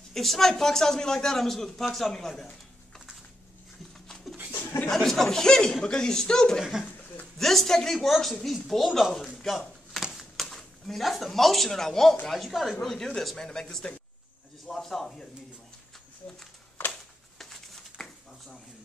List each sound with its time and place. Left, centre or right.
0.1 s a man's voice: centre
4.1 s a sound: centre
4.6 s chuckle: left
4.8 s a man's voice: centre
6.6 s speech: centre
7.3 s a woman's voice: centre
10.1 s a sound: centre
10.5 s a woman's voice: centre
16.9 s a sound: centre